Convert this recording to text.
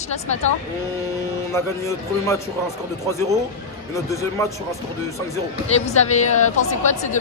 Là ce matin? On a gagné notre premier match sur un score de 3-0 et notre deuxième match sur un score de 5-0. Et vous avez pensé quoi de ces deux